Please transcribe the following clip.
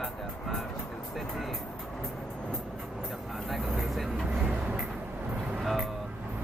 แต่มาก็คือเส้นที่ จะผ่านได้ก็คือเส้น